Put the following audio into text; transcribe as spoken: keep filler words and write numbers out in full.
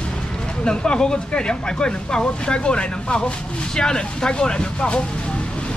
两百块，阁一盖两百块，两百块，这台过来两百块，虾仁这台过来两百块。